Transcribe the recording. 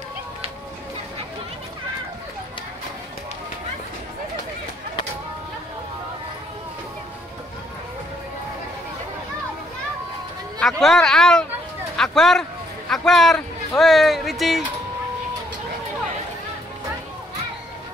Akbar, Al, Akbar, Akbar, woi, Ricci.